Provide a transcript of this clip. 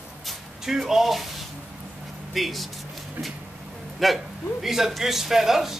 Two of these. Now, these are goose feathers.